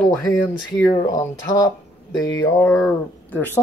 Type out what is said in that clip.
Hands here on top, they're